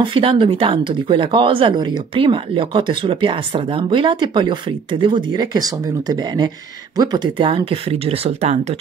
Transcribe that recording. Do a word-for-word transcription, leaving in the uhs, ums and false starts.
Non fidandomi tanto di quella cosa, allora io prima le ho cotte sulla piastra da ambo i lati e poi le ho fritte. Devo dire che sono venute bene. Voi potete anche friggere soltanto.